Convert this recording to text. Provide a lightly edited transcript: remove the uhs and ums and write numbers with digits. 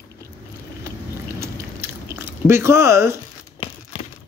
Because